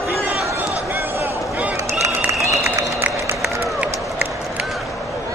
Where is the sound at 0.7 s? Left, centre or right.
Right.